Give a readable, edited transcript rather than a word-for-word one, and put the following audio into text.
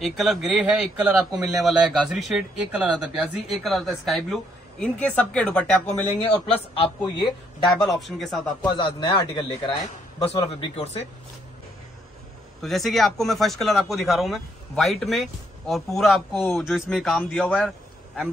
एक colour grey है, एक कलर आपको मिलने वाला है गाजरी शेड, एक कलर आता है प्याजी, एक कलर आता है स्काई ब्लू। इनके सबके दुपट्टे आपको मिलेंगे और प्लस आपको ये डायबल ऑप्शन के साथ आपको आज नया आर्टिकल लेकर आए बस वाला फैब्रिक की ओर से। तो जैसे कि आपको मैं फर्स्ट कलर आपको दिखा रहा हूं मैं व्हाइट में, और पूरा आपको जो इसमें काम दिया हुआ है।